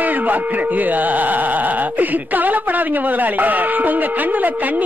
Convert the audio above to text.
பாக்குறேன். கவலைப்படாதீங்க முதலாளி, உங்க கண்ணுல கண்ணி.